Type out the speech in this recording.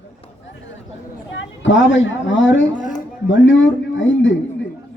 Kavai 6, Valliyur 5.